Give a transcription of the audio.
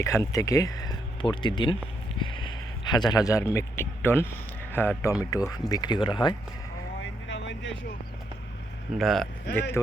এখান থেকে প্রতিদিন হাজার হাজার metric ton tomato বিক্রি করা হয়। আমরা দেখতে।